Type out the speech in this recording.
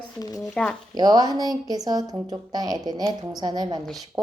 여호와 하나님께서 동쪽 땅 에덴에 동산을 만드시고.